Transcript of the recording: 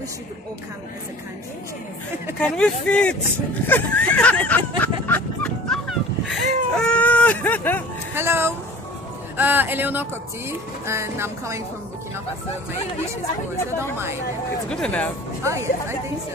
Wish you could all come as a country. Can we fit? Hello, Eleonore Copti, and I'm coming from Burkina Faso. My English is poor, so don't mind. It's good enough. Oh yes, I think so.